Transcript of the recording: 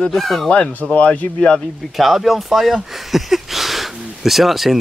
A different length, otherwise you'd be having your car be on fire. They still haven't seen.